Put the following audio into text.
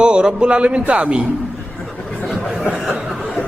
ও রাব্বুল আলামিন তো আমি।